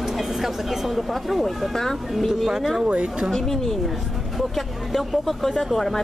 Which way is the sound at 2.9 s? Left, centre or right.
Right.